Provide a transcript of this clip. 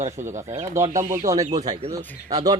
করার সুযোগ আছে। দরদাম বলতে অনেক বোঝায়, কিন্তু দর।